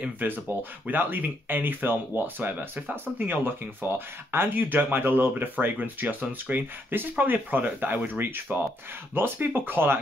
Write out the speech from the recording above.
invisible without leaving any film whatsoever. So if that's something you're looking for and you don't mind a little bit of fragrance to your sunscreen, this is probably a product that I would reach for. Lots of people call out